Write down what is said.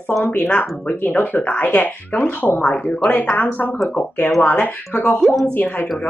方便啦，唔會見到條帶嘅。咁同埋如果你擔心佢焗嘅話咧，佢個胸墊係做咗。